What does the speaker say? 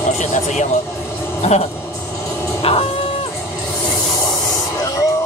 Oh shit, that's a yellow. Ah!